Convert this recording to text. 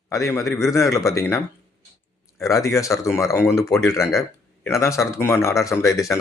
அதே மாதிரி விருதுநகரில் பார்த்தீங்கன்னா ராதிகா சரத்குமார் அவங்க வந்து போட்டிடுறாங்க. என்னதான் சரத்குமார் நாடார் சமுதாயத்தை சேர்ந்த.